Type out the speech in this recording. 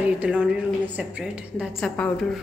The laundry room is separate. That's our powder